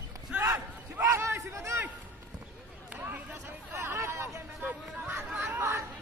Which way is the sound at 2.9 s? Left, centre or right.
Right.